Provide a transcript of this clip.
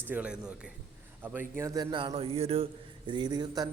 കളയുന്നതൊക്കെ. അപ്പോൾ ഇങ്ങനെ തന്നെയാണോ ഈ ഒരു രീതിയിൽ തന്നെ?